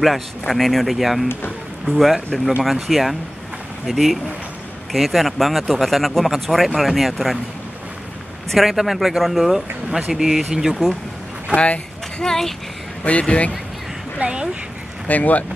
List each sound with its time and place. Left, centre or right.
0.5 s speech: centre
8.5 s speech: centre
11.5 s speech: left
12.2 s speech: centre
13.2 s speech: left
14.1 s speech: centre
15.0 s speech: left